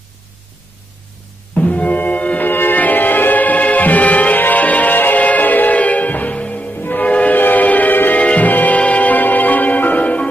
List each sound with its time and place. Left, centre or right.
1.6 s music: left
6.8 s music: left